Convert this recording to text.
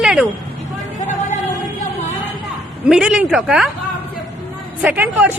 లేడు. Middle ఇంట్లోకా? Second portion.